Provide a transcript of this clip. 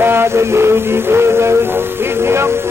The lady bathers, his young.